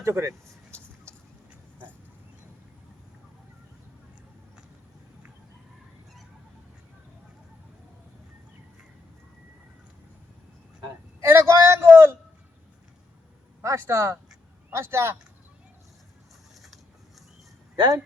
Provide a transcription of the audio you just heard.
করেন। হ্যাঁ। এটা কয় আঙ্গুল? পাঁচটা। পাঁচটা। দেন।